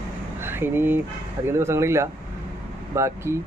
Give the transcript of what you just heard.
ഇനി അധികം ദിവസങ്ങളില്ല ബാക്കി.